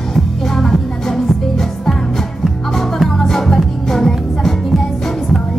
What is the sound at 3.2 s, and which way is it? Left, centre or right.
Music, centre.